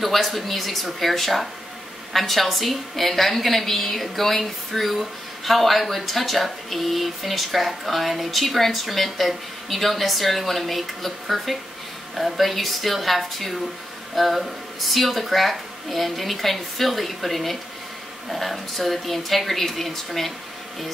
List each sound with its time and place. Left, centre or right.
0.0 s a woman's voice: centre